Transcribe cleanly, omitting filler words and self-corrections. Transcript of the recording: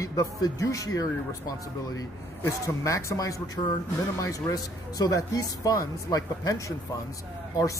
The fiduciary responsibility is to maximize return, minimize risk, so that these funds, like the pension funds, are